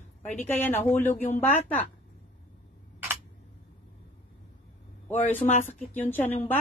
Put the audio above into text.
Or di kaya nahulog yung bata. Or sumasakit yun siya ng bata.